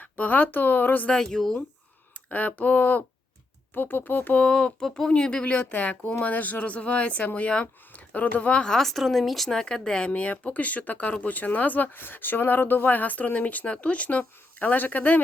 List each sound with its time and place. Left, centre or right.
0.0 s speech: left
1.1 s speech: centre
2.3 s speech: left
4.4 s speech: left
4.8 s speech: centre; by 8.6 s left
8.6 s speech: centre
8.9 s speech: centre
9.5 s speech: centre; by 15.2 s left